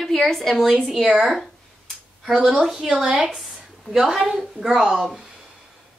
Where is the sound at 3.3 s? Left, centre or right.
Centre.